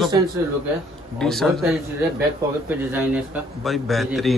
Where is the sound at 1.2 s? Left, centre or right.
Centre.